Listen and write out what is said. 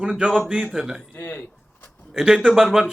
কোনো জবাবদিহিতা নাই। এটাই তো বারবার।